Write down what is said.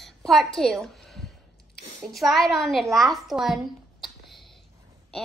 Part 2. We tried on the last one.